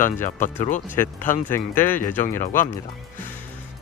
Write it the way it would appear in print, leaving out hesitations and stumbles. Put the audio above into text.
단지 아파트로 재탄생될 예정이라고 합니다.